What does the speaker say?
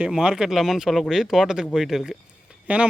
Market lemon சொல்லக்கூடிய தோட்டத்துக்கு போயிட்டு இருக்குது. ஏன்னா